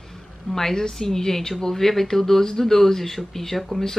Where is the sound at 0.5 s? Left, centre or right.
Centre.